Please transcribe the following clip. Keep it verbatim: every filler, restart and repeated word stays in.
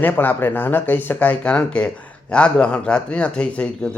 પણ આપણે ના ન કહી શકાય, કારણ કે આ ગ્રહણ રાત્રિના થઈ.